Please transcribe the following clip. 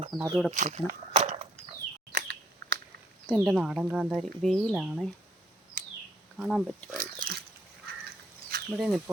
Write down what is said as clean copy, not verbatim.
അതുകൂടെ പറിക്കണം. ഇതെന്റെ നാടൻ കാന്താരി. വെയിലാണ്, കാണാൻ പറ്റുമോ? ഇവിടെ.